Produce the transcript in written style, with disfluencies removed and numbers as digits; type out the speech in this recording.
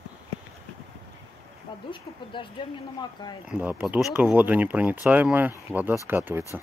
Подушка под дождем не намокает. Да, подушка водонепроницаемая, вода скатывается.